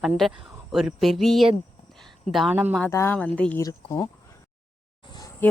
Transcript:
பண்ணுற ஒரு பெரிய தானமாக தான் வந்து இருக்கும்.